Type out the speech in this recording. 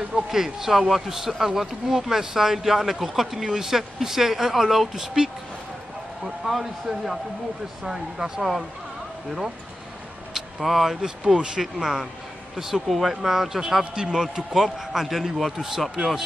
Okay, so I want to move my sign there and I can continue. He said I allowed to speak. But all he said, he had to move his sign, that's all, you know. Boy, this bullshit, man. The so-called white man just have demon to come and then he want to stop us.